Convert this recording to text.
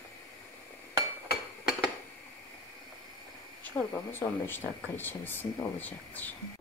Çorbamız 15 dakika içerisinde olacaktır.